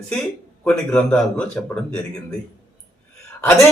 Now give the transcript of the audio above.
కొన్ని గ్రంథాల్లో చెప్పడం జరిగింది. అదే.